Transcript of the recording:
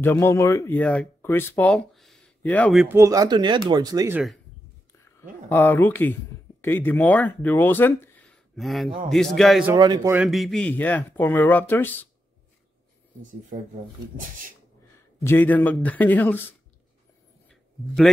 Jamal Murray, yeah, Chris Paul. Yeah, we pulled Anthony Edwards laser. Yeah. Rookie. Okay, DeMar DeRozan. Man, this guy is running for MVP. Yeah, former Raptors. You see Fred VanVleet. Jaden McDaniels. Blake.